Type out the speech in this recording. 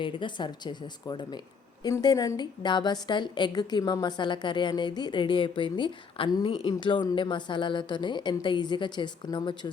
వేడిగా సర్వ్ చేసేసుకోవడమే. ఇంతేనండి, dhaba style egg keema masala curry అనేది రెడీ అయిపోయింది. అన్నీ ఇంట్లో ఉండే మసాలాలతోనే ఎంత ఈజీగా చేసుకున్నామో.